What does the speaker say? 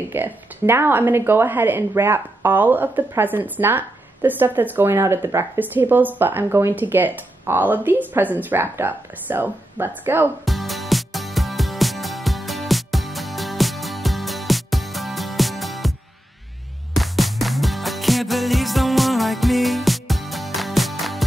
Gift. Now I'm gonna go ahead and wrap all of the presents, not the stuff that's going out at the breakfast tables, but I'm going to get all of these presents wrapped up. So let's go. I can't believe someone like me.